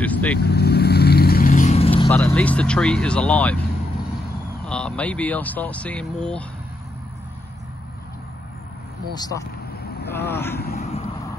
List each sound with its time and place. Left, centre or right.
0.0 s vehicle: centre
0.4 s vehicle: left
2.0 s speech: centre
4.6 s speech: centre
9.1 s speech: centre
10.6 s speech: left